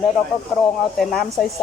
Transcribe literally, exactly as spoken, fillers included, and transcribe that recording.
แล้วเราก็กรองเอาแต่น้ำใส